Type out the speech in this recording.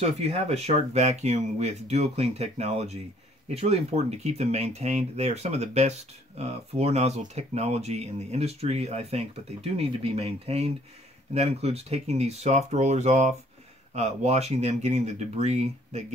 So if you have a Shark vacuum with DuoClean technology, it's really important to keep them maintained. They are some of the best floor nozzle technology in the industry, I think, but they do need to be maintained. And that includes taking these soft rollers off, washing them, getting the debris that